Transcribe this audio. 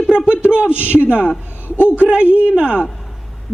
Дніпропетровщина, Україна.